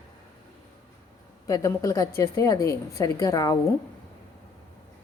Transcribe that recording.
పెద్ద ముక్కలు కట్ చేస్తే అది సరిగ్గా రావు.